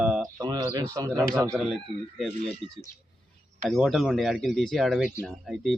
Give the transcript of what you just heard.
2 సంవత్సరాలు అవుతుంది రేకులు వేపించి. అది హోటల్ ఉండే, అడికిలు తీసి ఆడబెట్టిన. అయితే.